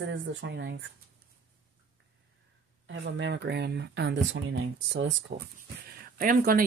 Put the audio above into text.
It is the 29th. I have a mammogram on the 29th, so that's cool. I am going to